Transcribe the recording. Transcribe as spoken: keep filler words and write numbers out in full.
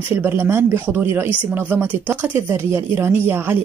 في البرلمان بحضور رئيس منظمة الطاقة الذرية الإيرانية علي.